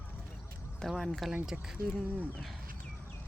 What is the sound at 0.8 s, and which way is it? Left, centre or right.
Speech, centre.